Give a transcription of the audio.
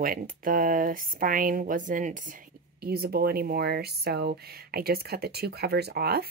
The spine wasn't usable anymore, so I just cut the two covers off.